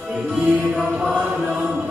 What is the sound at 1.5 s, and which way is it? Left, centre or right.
Music, centre.